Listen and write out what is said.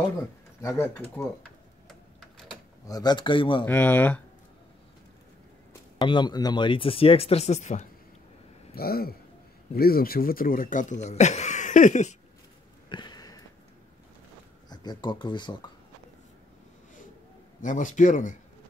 Я гледай какво. Лебедка има. На Марица си екстра с това. Да, влизам си вътре в реката, да. А гледай колко е високо. Няма спиране.